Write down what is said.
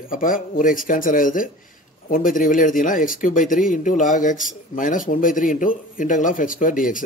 அப்போ ஒரு X cancel ஆகுது. 1 by 3 வெளியே எடுத்தீங்கன்னா x cube by 3 into log x minus 1 by 3 into integral of x square dx.